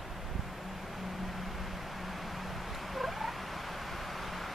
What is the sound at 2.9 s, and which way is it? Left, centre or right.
Rodents, centre.